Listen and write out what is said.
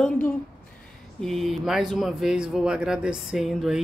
E mais uma vez vou agradecendo aí.